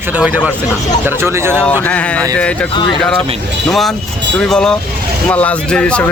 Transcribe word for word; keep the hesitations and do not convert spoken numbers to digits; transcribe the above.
একসাথে হইতে পারছে না, যারা চল্লিশ জন। হ্যাঁ হ্যাঁ এটা এটা খুবই খারাপ। নুমান, তুমি বলো তোমার লাস্ট ডে হিসেবে।